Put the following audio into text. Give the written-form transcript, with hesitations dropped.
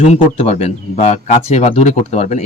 Zoom করতে পারবেন বা কাছে বা দূরে করতে পারবেন।